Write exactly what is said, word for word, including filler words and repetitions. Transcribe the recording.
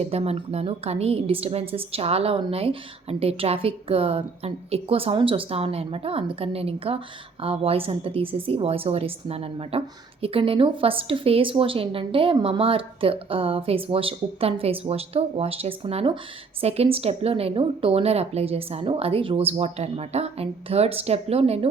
చేద్దాం అనుకున్నాను, కానీ డిస్టర్బెన్సెస్ చాలా ఉన్నాయి. అంటే ట్రాఫిక్ ఎక్కువ సౌండ్స్ వస్తూ ఉన్నాయి అనమాట. అందుకని నేను ఇంకా వాయిస్ అంతా తీసేసి వాయిస్ ఓవర్ ఇస్తున్నాను అనమాట. ఇక్కడ నేను first face wash ఏంటంటే Mamaearth face wash, ubtan face వాష్తో wash చేసుకున్నాను. సెకండ్ స్టెప్లో నేను టోనర్ అప్లై చేశాను, అది రోజ్ వాటర్ అనమాట. అండ్ థర్డ్ స్టెప్లో నేను.